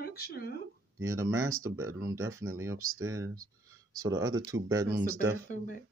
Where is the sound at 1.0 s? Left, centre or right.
Centre.